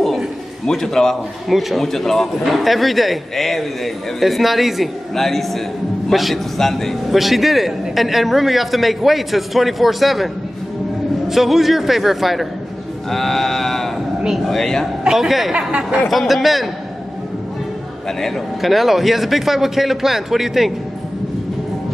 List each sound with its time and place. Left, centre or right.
0.7 s a man's voice: centre
1.5 s a man's voice: centre
1.9 s a man's voice: centre
15.0 s a man's voice: centre
15.5 s speech: right
16.1 s a man's voice: centre
18.2 s a man's voice: centre